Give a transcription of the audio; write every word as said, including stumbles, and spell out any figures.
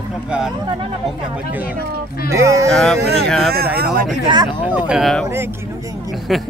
ต้องการผมอยากมาเจอ ครับสวัสดีครับ สวัสดีครับ ครับ ได้กินลูกยังกิน